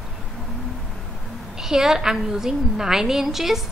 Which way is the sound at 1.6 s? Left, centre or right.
Centre.